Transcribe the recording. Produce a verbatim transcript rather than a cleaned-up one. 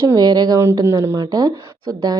వేరేగా ఉంటుందన్నమాట. సో దాని.